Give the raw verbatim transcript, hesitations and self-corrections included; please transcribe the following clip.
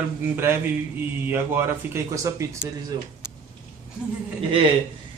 Em breve e agora fica aí com essa pizza, Eliseu. É.